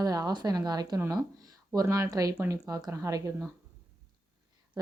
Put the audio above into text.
ஆசை எனக்கு அரைக்கணும்னு. ஒரு நாள் ட்ரை பண்ணி பார்க்குறேன் அரைக்கணும்னா.